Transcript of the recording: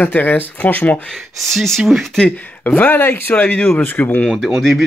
Intéresse, franchement, si vous mettez 20 likes sur la vidéo, parce que bon, on débute.